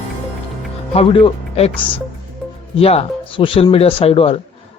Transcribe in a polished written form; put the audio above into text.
हा video x या social media साईटवर.